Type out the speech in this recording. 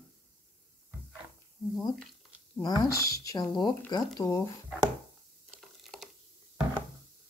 Вот наш чалоп готов.